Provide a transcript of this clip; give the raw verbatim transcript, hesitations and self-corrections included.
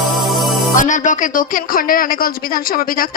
অন্যাল ব্লকের দক্ষিণ খণ্ডের রানীগঞ্জ বিধানসভা বিধায়ক।